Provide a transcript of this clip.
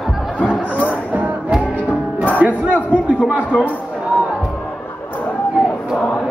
Jetzt nur das Publikum, Achtung!